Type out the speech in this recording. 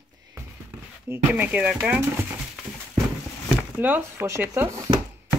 ¿Y qué me queda acá? Los folletos.